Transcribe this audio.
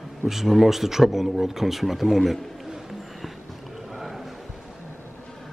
Which is where most of the trouble in the world comes from at the moment.